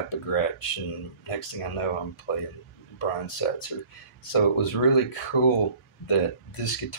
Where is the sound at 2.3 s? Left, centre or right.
Left.